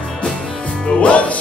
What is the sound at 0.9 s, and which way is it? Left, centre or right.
Music, left.